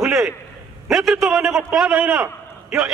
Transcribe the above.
नेतृत्व भनेको पद होइन, यो।